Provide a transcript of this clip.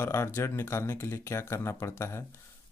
और RZ निकालने के लिए क्या करना पड़ता है?